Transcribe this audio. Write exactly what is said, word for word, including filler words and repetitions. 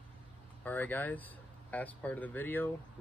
Alright guys, last part of the video.